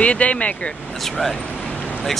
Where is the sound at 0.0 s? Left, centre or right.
Left.